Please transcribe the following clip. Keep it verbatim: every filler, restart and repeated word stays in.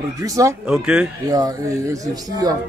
Producer. Okay. Yeah, uh, as you see, I've